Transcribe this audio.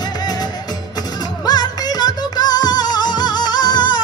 Maldigo tu